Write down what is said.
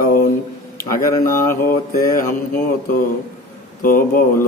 कौन, अगर ना होते हम हो तो बोलो।